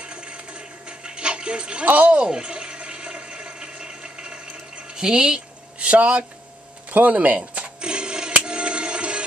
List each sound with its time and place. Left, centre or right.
0.0 s music: right
1.9 s speech: right
2.3 s toilet flush: right
4.8 s speech: centre
5.8 s speech: right
6.9 s cash register: right
8.4 s music: right